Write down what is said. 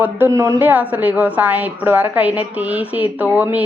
పొద్దున్నుండి అసలు ఇగో సాయం ఇప్పుడు వరకు అయినా తీసి తోమి.